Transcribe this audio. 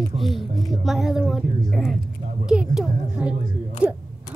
My other one. Get down.